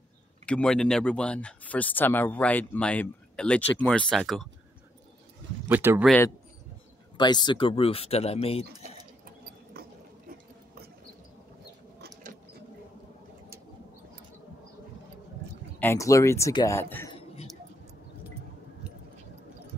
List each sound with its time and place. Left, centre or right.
0.5 s speech: centre
5.7 s speech: centre
7.2 s speech: centre
9.8 s dog: right
15.8 s speech: centre